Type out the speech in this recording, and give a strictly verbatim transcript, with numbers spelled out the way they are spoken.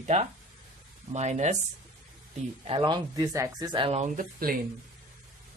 Theta minus t along this axis, along the plane.